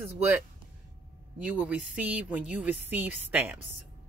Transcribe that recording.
This is what you will receive when you receive stamps.